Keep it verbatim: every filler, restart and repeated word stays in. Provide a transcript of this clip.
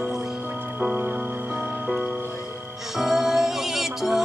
I